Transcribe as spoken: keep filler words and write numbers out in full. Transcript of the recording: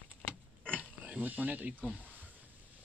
Hy moet maar net uitkom.